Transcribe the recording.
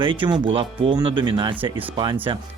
Третьому була повна домінація іспанця.